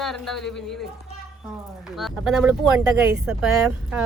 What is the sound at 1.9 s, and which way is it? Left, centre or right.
Speech, centre.